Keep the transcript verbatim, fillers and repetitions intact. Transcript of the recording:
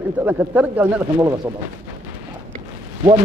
Inta adan ka targalna ka noloda soo badan.